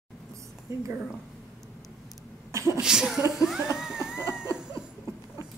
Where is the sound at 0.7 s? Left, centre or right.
Right.